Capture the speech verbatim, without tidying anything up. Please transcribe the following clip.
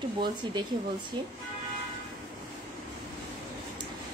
একটু বলছি, দেখে বলছি।